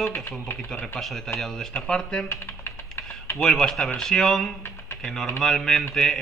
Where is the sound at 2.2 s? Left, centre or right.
Left.